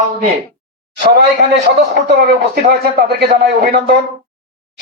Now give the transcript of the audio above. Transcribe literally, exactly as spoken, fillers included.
নিয়ে সবাই এখানে স্বতঃস্ফূর্তভাবে উপস্থিত হয়েছেন, তাদেরকে জানাই অভিনন্দন।